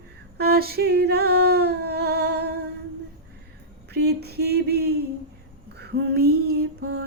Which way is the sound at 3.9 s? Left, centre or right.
Right.